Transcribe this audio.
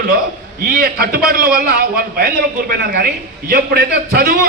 ఈ కట్టుబాట్ల వల్ల వాళ్ళు భయాందోళనకు గురిపోయినారు. కానీ ఎప్పుడైతే చదువు